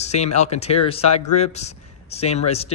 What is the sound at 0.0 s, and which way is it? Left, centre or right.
Speech, centre.